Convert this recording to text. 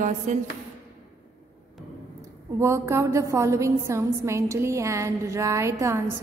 Yourself. Work out the following sums mentally and write the answer.